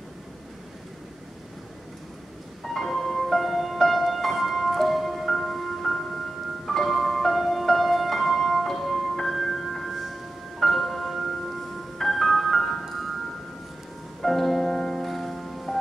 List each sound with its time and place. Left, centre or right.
2.6 s music: centre
14.2 s music: centre